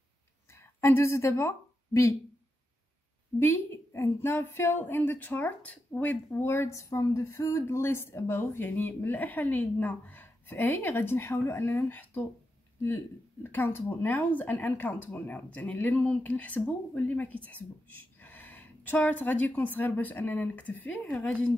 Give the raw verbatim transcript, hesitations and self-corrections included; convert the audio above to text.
ندوزو دابا B. B عندنا fill in the chart with words from the food list above، يعني من اللائحة اللي عندنا في A غادي نحاولوا اننا نحطوا countable nouns and uncountable nouns، يعني اللي ممكن نحسبوا واللي ما كيتحسبوش. Chart غادي يكون صغير باش اننا نكتب فيه. غادي.